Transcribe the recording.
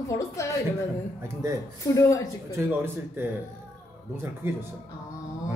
벌었어요 이러면은 아 근데 부러워하실 거예요. 저희가 어렸을 때 농사를 크게 졌어요. 아.